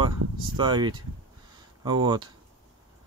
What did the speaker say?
ставить. Вот.